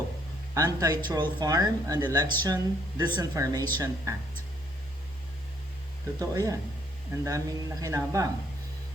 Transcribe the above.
Anti-Troll Farm and Election Disinformation Act. Totoo yan. Ang daming nakinabang.